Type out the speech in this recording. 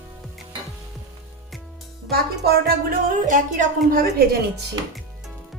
বাকি পরোটাগুলো একই রকমভাবে ভেজে নিচ্ছি।